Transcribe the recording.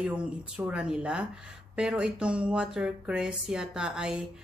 Yung itsura nila. Pero itong watercress yata ay